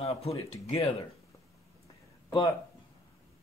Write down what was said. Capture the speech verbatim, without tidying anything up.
I put it together. But